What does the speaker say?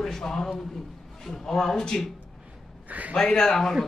সহানুভূতিশীল হওয়া উচিত। বা এটা আমার।